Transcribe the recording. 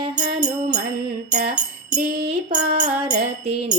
Hanumantha దీపారతి.